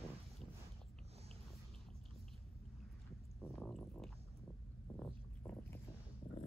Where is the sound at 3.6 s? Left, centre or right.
Centre.